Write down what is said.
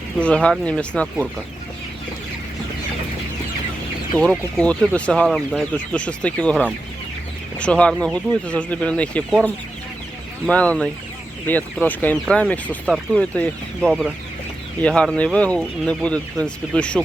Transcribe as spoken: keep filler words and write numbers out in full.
Дуже гарна м'ясна курка. Того року когути досягали навіть до шести кілограмів. Якщо гарно годуєте, завжди біля них є корм мелений, даєте трошки їм преміксу, стартуєте їх добре. Є гарний вигул, не буде, в принципі, дощу.